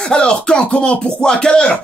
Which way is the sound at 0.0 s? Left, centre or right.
Left.